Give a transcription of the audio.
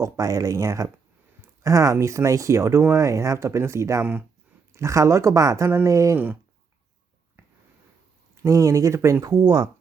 ออกไปอะไรเงี้ยครับ มีสไนเขียวด้วยนะครับ แต่เป็นสีดำ ราคา100กว่าบาทเท่านั้นเอง นี่อันนี้ก็จะเป็นพวก